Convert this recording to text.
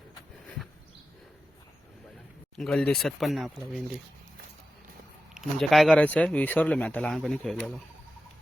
गल दिसत पण नाही आपला भेंडी. म्हणजे काय करायचं आहे विसरलो मी आता, लहानपणी खेळलेलो.